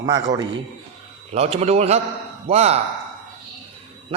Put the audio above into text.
ม่าเกาหลี เราจะมาดูนะครับว่า